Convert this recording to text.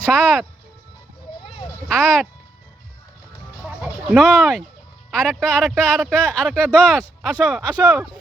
7, 8, 9, আরেকটা আরেকটা আরেকটা আরেকটা, 10। আসো আসো।